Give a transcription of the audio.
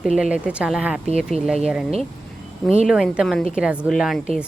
పిల్లలు అయితే చాలా హ్యాపీగా ఫీల్ అయ్యారండి. మీలో ఎంతమందికి రసగుల్లా అంటే